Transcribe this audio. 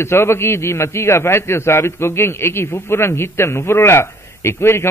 ސަބަބަކީ ދީން މަތީގާ ފައިތިލަ ސާބިތުކޮށްގެން އެކި ފުށްފުށަށް ހިތްތައް ނުފުރޮޅާ އެކުވެރިކަމު.